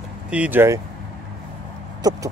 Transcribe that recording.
TJ. Tup, tup.